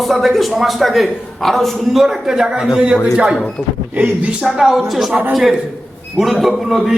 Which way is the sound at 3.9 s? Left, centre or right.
Right.